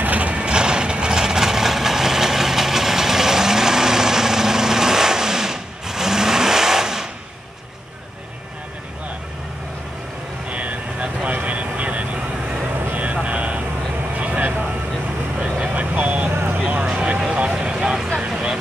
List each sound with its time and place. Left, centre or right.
0.0 s vehicle: right; by 7.1 s centre
10.5 s vehicle: right
12.7 s vehicle: right
13.0 s vehicle: right; by 18.0 s centre